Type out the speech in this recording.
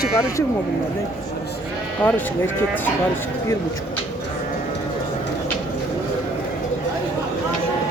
Karışık mı bunlar ne? Karışık, erkek dişi karışık, 1,5.